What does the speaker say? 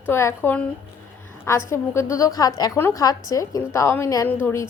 তো এখন আজকে বুকের দুধও এখনও খাচ্ছে, কিন্তু তাও আমি ন্যান ধরিয়েছি।